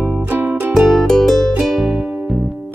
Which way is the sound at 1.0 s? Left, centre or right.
Centre.